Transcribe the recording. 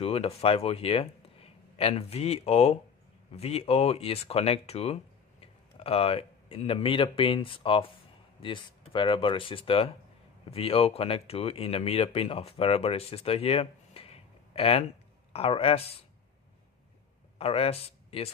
To the 5 volt here, and VO is connect to in the middle pins of this variable resistor. VO connect to in the middle pin of variable resistor here, and RS is